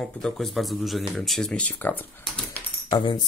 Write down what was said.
Pudełko jest bardzo duże, nie wiem, czy się zmieści w kadr. A więc